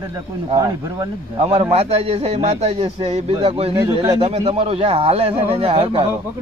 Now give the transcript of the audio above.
દાદા કોઈનું પાણી ભરવા નથી જતા. અમારા માતાજી છે એ માતાજી છે, એ બીજા કોઈ નથી. એટલે તમે તમારું જ્યાં હાલે છે ને ત્યાં હકારો.